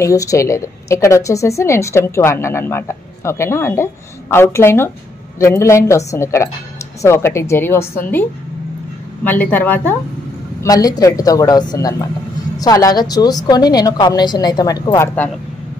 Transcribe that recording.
Use చేయలేదు. ఇక్కడ వచ్చేసేసి నేను స్టెమ్కి వాడినాను అనమాట. ఓకేనా? అంటే అవుట్లైన్ రెండు లైన్లు వస్తుంది ఇక్కడ. సో ఒకటి జరీ వస్తుంది, మళ్ళీ తర్వాత మళ్ళీ థ్రెడ్తో కూడా వస్తుంది అనమాట. సో అలాగా చూసుకొని నేను కాంబినేషన్ అయితే మటుకు వాడతాను.